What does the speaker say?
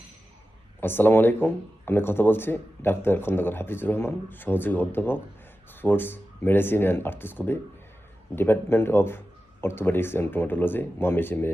আসসালামু আলাইকুম, আমি কথা বলছি ডাক্তার খন্দকার হাফিজুর রহমান, সহযোগী অধ্যাপক, sports medicine and arthroscopy, department of orthopaedics and traumatology, Mymensingh.